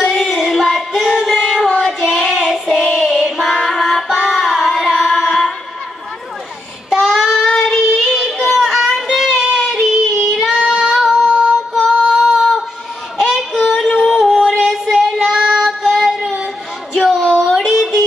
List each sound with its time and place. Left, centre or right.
0.0 s child singing: centre
1.0 s child singing: centre
3.7 s singing: centre
6.9 s child singing: centre
7.8 s music: centre
9.4 s music: centre
9.7 s child singing: centre
10.7 s female singing: centre
11.2 s female singing: centre
11.9 s female singing: centre
13.2 s child singing: centre
17.4 s music: centre